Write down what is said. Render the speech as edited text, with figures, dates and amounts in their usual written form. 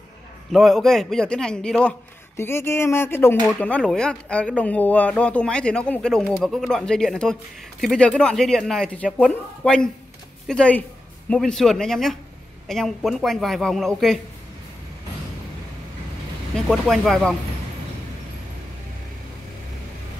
Rồi ok, bây giờ tiến hành đi đo. Thì cái đồng hồ chuẩn đoán lỗi á, cái đồng hồ đo tua máy thì nó có một cái đồng hồ và có cái đoạn dây điện này thôi. Thì bây giờ cái đoạn dây điện này thì sẽ quấn quanh cái dây mô bin sườn anh em nhé. Anh em quấn quanh vài vòng là ok. Nên quấn quanh vài vòng.